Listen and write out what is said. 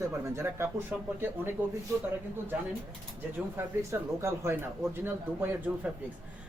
পারবেন। যারা কাপড় সম্পর্কে অনেক অভিজ্ঞ তারা কিন্তু জানেন যে জুম ফ্যাব্রিক্সটা লোকাল হয় না, অরিজিনাল দুবাইয়ের জুম ফ্যাব্রিক্স।